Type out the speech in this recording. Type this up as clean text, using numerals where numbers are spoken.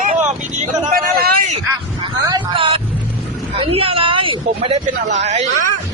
บอกดีๆก็ได้ เป็นอะไร ไอ้สัตว์เป็นเหี้ยอะไร ผมไม่ได้เป็นอะไร ฮะ